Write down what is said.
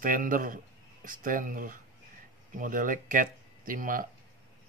Extender modelnya Cat 5.